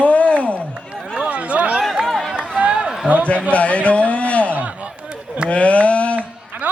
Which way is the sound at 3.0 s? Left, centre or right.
Right.